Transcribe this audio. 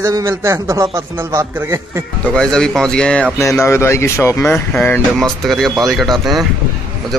अभी मिलते हैं थोड़ा पर्सनल बात करके। तो गाइस अभी पहुंच गए हैं अपने नावेद भाई की शॉप में एंड मस्त करके बाल कटाते हैं। मुझे।